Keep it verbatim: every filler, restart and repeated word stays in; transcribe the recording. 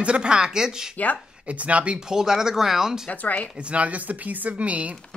It's in a package. Yep. It's not being pulled out of the ground. That's right. It's not just a piece of meat.